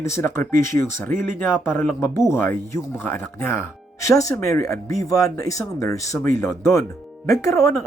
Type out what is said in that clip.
Na sinakripisyo yung sarili niya para lang mabuhay yung mga anak niya. Siya si Mary Ann Bevan na isang nurse sa may London. Nagkaroon ng